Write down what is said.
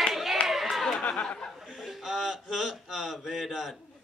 Hơ, Vedan.